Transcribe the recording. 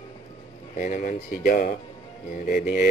Ayan naman si Jack. Ayan, ready.